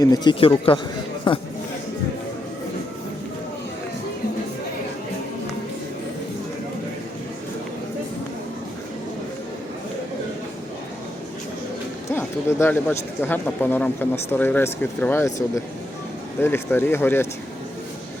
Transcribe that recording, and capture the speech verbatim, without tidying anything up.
І не тільки рука. Ха. Так, туди далі, бачите, така гарна панорамка на Староєврейську відкривається, де, де ліхтарі горять.